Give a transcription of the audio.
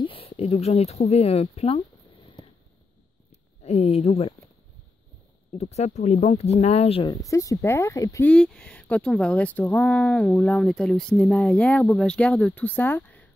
Et donc j'en ai trouvé plein. Et donc voilà. Donc ça pour les banques d'images, c'est super. Et puis quand on va au restaurant, ou là on est allé au cinéma hier, bon bah je garde tout ça.